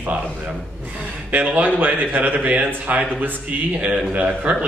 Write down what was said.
Thought of them. And along the way, they've had other bands, Hide the Whiskey, and currently